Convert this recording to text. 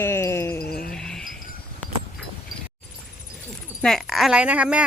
ไหนอะไรนะคะแม่